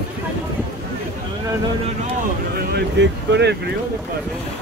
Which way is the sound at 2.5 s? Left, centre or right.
Right.